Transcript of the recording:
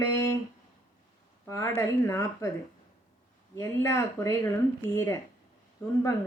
பாடல் 40. எல்லா குறைகளும் தீர துன்பங்கள்.